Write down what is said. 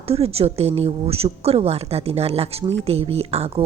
ಅದ್ರ ಜೊತೆ ನೀವು ಶುಕ್ರವಾರದ ದಿನ ಲಕ್ಷ್ಮೀ ದೇವಿ ಹಾಗೂ